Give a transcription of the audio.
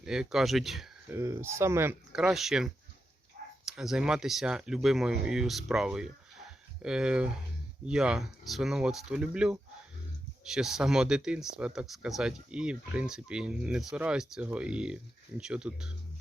Кажуть, саме краще займатися любимою справою. Я свиноводство люблю ще з самого дитинства, так сказати, і в принципі не цураюсь цього і нічого тут.